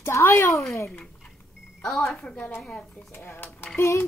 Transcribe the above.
Die already. Oh, I forgot I have this arrow. Bing.